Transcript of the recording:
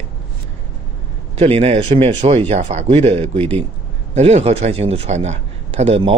这里呢也顺便说一下法规的规定。那任何船型的船呢，它的锚。